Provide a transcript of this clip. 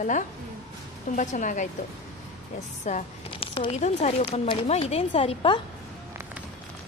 ಅಲ್ಲ, ತುಂಬ ಚೆನ್ನಾಗಾಯಿತು. S, so ಇದೊಂದು ಸ್ಯಾರಿ ಓಪನ್ ಮಾಡಿಮ್ಮ. ಇದೇನು ಸ್ಯಾರಿಪ್ಪ?